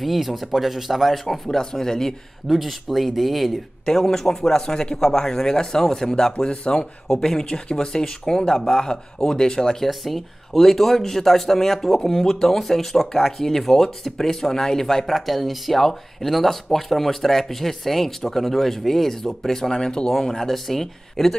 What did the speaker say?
Vision, você pode ajustar várias configurações ali do display dele. Tem algumas configurações aqui com a barra de navegação, você mudar a posição ou permitir que você esconda a barra ou deixe ela aqui assim. O leitor de digitais também atua como um botão, se a gente tocar aqui ele volta, se pressionar ele vai para a tela inicial. Ele não dá suporte para mostrar apps recentes, tocando duas vezes ou pressionamento longo, nada assim. Ele